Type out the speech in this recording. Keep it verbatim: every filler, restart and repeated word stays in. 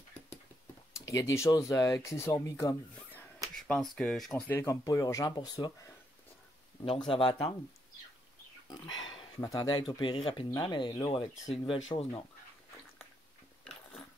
Il y a des choses euh, qui sont mises comme, je pense que je considérais comme pas urgent pour ça. Donc ça va attendre. Je m'attendais à être opéré rapidement, mais là, avec ces nouvelles choses, non.